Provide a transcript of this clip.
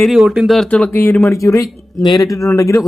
നേരിയ വോട്ടിംഗ് തകർച്ചകളൊക്കെ ഈ ഒരു മണിക്കൂറിൽ നേരിട്ടിട്ടുണ്ടെങ്കിലും.